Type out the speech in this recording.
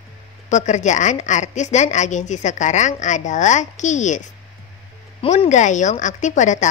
Pekerjaan artis dan agensi sekarang adalah Keyist. Moon Ga-young aktif pada